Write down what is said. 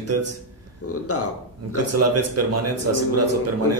Da. Încât să-l aveți permanent, să asigurați o permanență.